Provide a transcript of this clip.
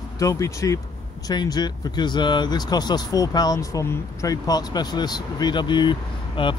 Don't be cheap, change it, because this cost us £4 from Trade Part Specialist VW.